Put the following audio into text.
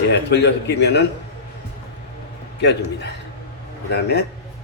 예, 돌려서 끼면은 껴집니다. 그 다음에.